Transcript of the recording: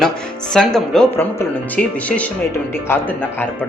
సంఘంలో ప్రముఖుల నుంచి విశేషమైనటువంటి ఆదరణ ఏర్పడుతుంది.